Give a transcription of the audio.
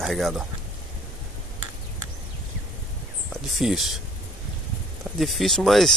Carregado, ó. Tá difícil. Tá difícil, mas.